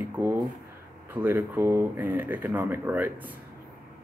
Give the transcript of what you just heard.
Equal political and economic rights.